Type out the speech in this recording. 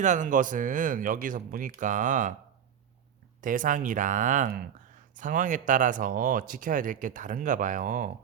라는 것은 여기서 보니까 대상이랑 상황에 따라서 지켜야 될 게 다른가 봐요.